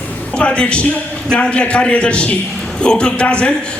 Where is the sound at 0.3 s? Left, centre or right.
Centre.